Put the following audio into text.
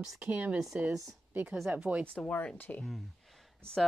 canvases because that voids the warranty. So.